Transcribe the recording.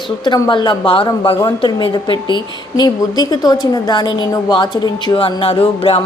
సూత్రం వల్ల భారం భగవంతుడి మీద పెట్టి నీ బుద్ధికి తోచిన దానిని నువ్వు ఆచరించు అన్నారు.